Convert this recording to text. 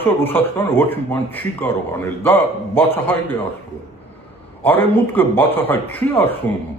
Ռուսաստանը ոչ մի բան չի կարող անել, դա բացահայտ է ասվում։ Արևմուտքը բացահայտ չի ասում։